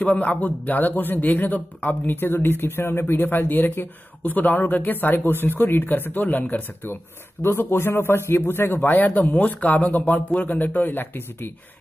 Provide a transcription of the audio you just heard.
बाद आपको ज्यादा क्वेश्चन देख रहे हैं तो आप नीचे जो डिस्क्रिप्शन में हमने पीडीएफ फाइल दे रखी है उसको डाउनलोड करके सारे क्वेश्चंस को रीड कर सकते हो, लर्न कर सकते हो। तो दोस्तों question number first ये पूछ रहा है कि why are the most carbon compound poor conductor of electricity.